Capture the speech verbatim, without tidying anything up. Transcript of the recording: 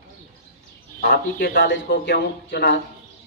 आप ही के कॉलेज को क्यों चुना?